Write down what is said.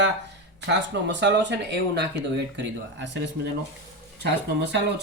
છાશનો મસાલો છે ને, એવું નાખી દઉં, એડ કરી દઉં. આ સરસ મજાનો છાશનો મસાલો.